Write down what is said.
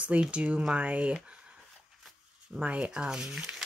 Do my